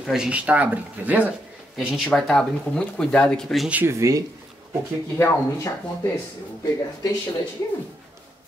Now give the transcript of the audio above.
Pra gente tá abrindo, beleza? E a gente vai tá abrindo com muito cuidado aqui pra gente ver o que que realmente aconteceu. Vou pegar, tem estilete aqui, mano?